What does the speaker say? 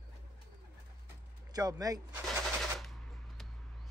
Good job, mate.